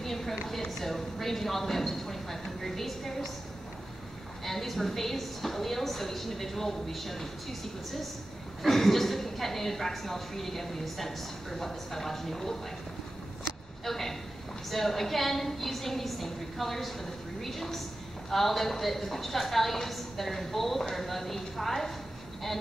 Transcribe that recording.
Probe kit, so ranging all the way up to 2,500 base pairs. And these were phased alleles, so each individual will be shown with two sequences. And this is just a concatenated RAxML tree to give you a sense for what this phylogeny will look like. Okay, so again, using these same three colors for the three regions, I'll note that the bootstrap values that are in bold are above 85, and